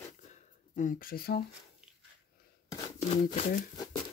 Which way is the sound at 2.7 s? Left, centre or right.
Left.